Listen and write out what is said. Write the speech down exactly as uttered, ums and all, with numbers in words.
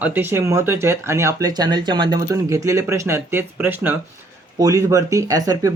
अतिशय महत्त्वाचे आहेत आणि आपल्या चॅनलच्या माध्यमातून घेतलेले प्रश्न आहेत, तेच प्रश्न पोलीस भरती, S R P.